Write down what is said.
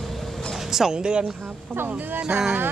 2 เดือนครับ 2 เดือน ใช่ นะ